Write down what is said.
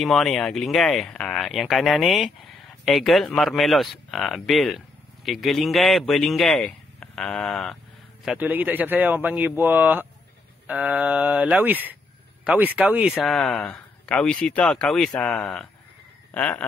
Lima ni, gelinggai. Yang kanan ni Eagle Marmelos, Bill. Okay, gelinggai, belinggai. Satu lagi tak silap saya orang panggil buah lawis. Kawis, kawis. Kawis sita, kawis.